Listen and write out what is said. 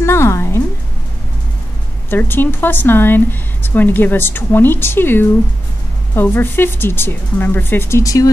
9, 13 plus 9 is going to give us 22 over 52. Remember, 52